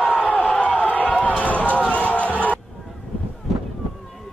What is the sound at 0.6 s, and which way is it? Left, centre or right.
Run, left.